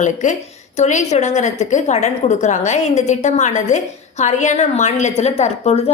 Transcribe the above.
தொழில் தொடங்குறதுக்கு கடன் கொடுக்குறாங்க. இந்த திட்டமானது ஹரியானா மாநிலத்தில் தற்பொழுது.